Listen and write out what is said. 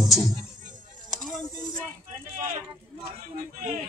Two.